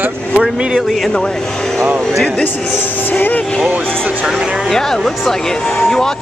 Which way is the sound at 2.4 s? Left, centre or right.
Left.